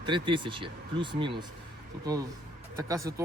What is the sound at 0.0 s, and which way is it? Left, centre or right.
Speech, centre.